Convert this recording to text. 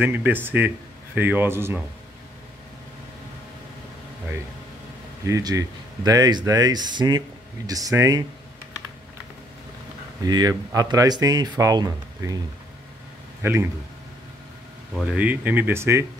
MBC feiosos não. Aí. E de 10, 10, 5 e de 100. E atrás tem fauna, tem... É lindo. Olha aí, MBC.